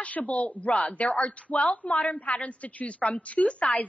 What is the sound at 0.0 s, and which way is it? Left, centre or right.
A woman's voice, left.